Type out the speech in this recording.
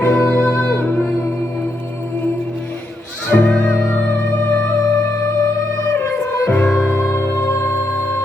Що.